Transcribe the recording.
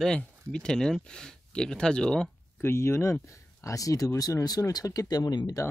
네, 밑에는 깨끗하죠. 그 이유는 아시두불순을 순을 쳤기 때문입니다.